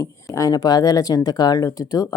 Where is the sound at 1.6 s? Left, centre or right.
Left.